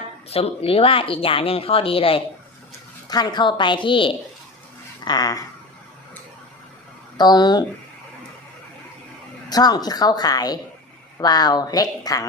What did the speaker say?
หรือว่าอีกอย่างหนึ่งข้อดีเลย ท่านเข้าไปที่ ตรง ช่องที่เขาขายวาล์วเล็กถัง